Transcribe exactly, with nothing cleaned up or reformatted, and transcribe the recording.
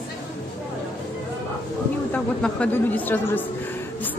И вот так вот на ходу люди сразу же.